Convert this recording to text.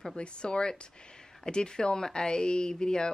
Probably saw it. I did film a video